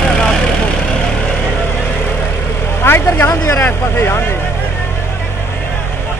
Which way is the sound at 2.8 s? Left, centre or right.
Left.